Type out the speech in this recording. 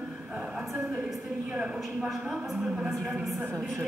Оценка экстерьера очень важна, поскольку она связана с движением.